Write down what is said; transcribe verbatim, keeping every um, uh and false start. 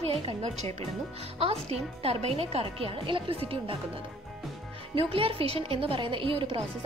ആവിയായി convert ചെയ്യപ്പെടുന്നു. ആ steam ടർബൈനെ കറക്കിയാണ് electricity ഉണ്ടാക്കുന്നത്. ന്യൂക്ലിയർ ഫിഷൻ എന്ന് പറയുന്ന ഈ ഒരു പ്രോസസ്സ്.